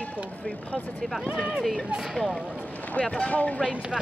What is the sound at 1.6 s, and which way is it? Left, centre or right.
Speech, centre.